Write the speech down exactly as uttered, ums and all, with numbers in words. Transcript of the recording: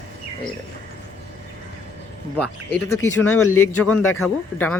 এই দেখো। বাহ, এটা তো কিছু নয়। এবার লেগ যখন দেখাবো, ডানা।